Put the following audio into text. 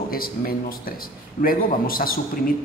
es menos 3. Luego vamos a suprimir.